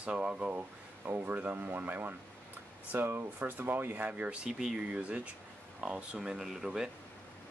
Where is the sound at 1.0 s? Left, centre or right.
Right.